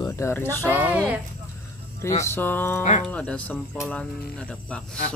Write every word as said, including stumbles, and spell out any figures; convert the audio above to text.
Ada risol, risol, ada sempolan, ada bakso.